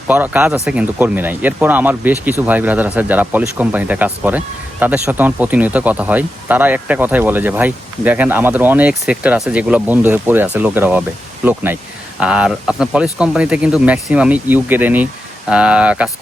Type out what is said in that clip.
কাজ আছে কিন্তু কর্মী নাই। এরপর আমার বেশ কিছু ভাই ব্রাদার আছে যারা পলিশ কোম্পানিতে কাজ করে, তাদের সাথে আমার প্রতিনিয়ত কথা হয়। তারা একটা কথাই বলে যে ভাই দেখেন, আমাদের অনেক সেক্টর আছে যেগুলো বন্ধ হয়ে পড়ে আছে লোকের অভাবে, লোক নাই। আর আপনার পলিশ কোম্পানিতে কিন্তু ম্যাক্সিমামই ইউক্রেনি কাজ।